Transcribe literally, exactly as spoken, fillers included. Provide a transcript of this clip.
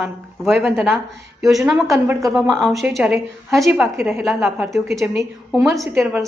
વયવંદના યોજનામાં કન્વર્ટ કરવામાં આવશે, જ્યારે હજી બાકી રહેલા લાભાર્થીઓ કે જેમની ઉંમર સિત્તેર વર્ષ.